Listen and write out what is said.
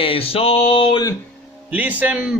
Soul, listen.